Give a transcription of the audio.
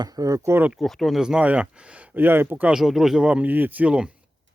Коротко, хто не знає, я і покажу, друзі, вам її цілу.